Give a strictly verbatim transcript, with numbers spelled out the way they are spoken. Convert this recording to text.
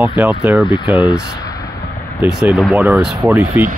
Walk out there because they say the water is forty feet.